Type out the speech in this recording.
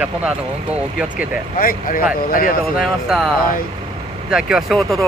この後も運行お気をつけて。はい、ありがとうございました。はい、じゃあ今日はショート動